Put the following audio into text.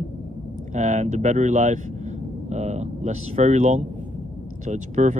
And the battery life lasts very long, so it's perfect.